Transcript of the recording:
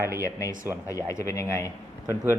ายละเอียดในส่วนขยายจะเป็นยังไง เพื่อนๆ